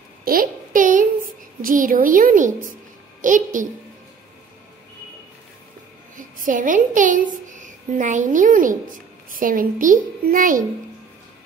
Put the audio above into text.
8 tens, 0 units, 80. 7 tens, 9 units, 79.